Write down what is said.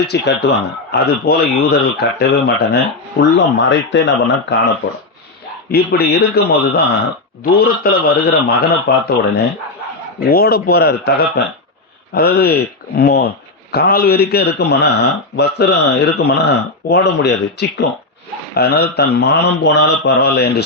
பிரிச்சு கட்டுவாங்க. அது போல யூதர்கள் கட்டவே மாட்டாங்க. ஃபுல்லா மறைத்தே நம்ம காணப்படும். இப்படி இருக்கும்போது தான் தூரத்துல வருகிற மகனை பார்த்த உடனே ஓட போறாரு தகப்பன். அதாவது கால் வரைக்கும் இருக்குமானா, வஸ்திரம் இருக்குமானா ஓட முடியாது, சிக்கும். அதனால தன் மானம் போனாலும் பரவாயில்ல என்று.